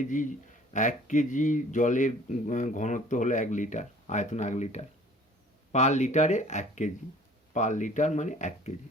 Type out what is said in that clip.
1 KG জলের ঘনত্ব হলো 1 লিটার, আয়তন 1 লিটার, পার লিটারে 1 KG, per litre মানে 1 কেজি।